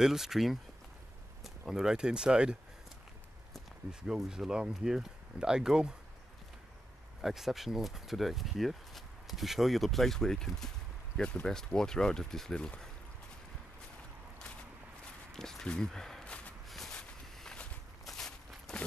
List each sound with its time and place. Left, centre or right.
0.0 s speech: centre
1.7 s speech: centre
4.1 s speech: centre
7.2 s speech: centre
15.3 s speech: centre
16.3 s a sound: centre
16.6 s a sound: centre
16.9 s walk: centre